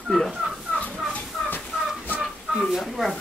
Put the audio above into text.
Yeah. Yeah.